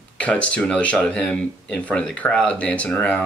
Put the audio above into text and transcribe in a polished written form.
Cuts to another shot of him in front of the crowd dancing around.